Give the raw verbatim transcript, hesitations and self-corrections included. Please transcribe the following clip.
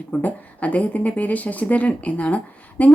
ഉണ്ട്. അദ്ദേഹത്തിന്റെ പേര് ശശിധരൻ എന്നാണ്. നിങ്ങൾ.